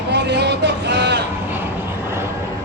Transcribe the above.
โมเดลออโต้คาร์